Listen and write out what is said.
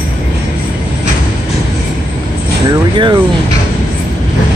Here we go.